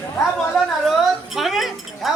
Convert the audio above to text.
হ্যাঁ বলো নারদ। স্বামী। হ্যাঁ।